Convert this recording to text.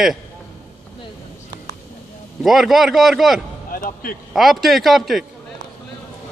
Gor, gor, gor, gor. Ajde, up kick. Up kick, up kick.